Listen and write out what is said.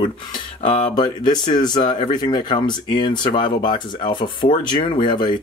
But this is everything that comes in Survival Boxes Alpha for June. We have a